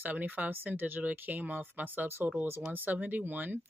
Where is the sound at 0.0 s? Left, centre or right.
Right.